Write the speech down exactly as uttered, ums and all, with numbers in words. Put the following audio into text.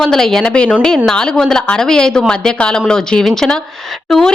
వందల ఎనభై నుండి నాలుగు వందల అరవై ఐదు మధ్య కాలంలో జీవించిన టూరి.